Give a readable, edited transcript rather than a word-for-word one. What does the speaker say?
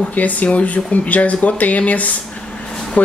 Porque assim, hoje eu já esgotei as minhas coisas.